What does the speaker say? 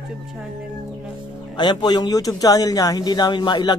YouTube channel ko na. Ayan po yung YouTube channel niya, hindi namin mailag.